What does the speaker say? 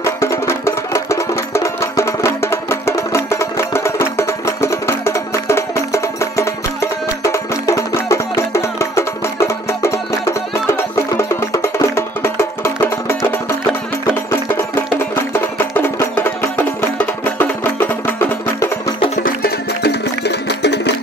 (no speech)